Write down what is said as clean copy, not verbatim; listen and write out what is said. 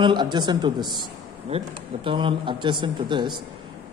Adjacent to this, right? The terminal adjacent to this.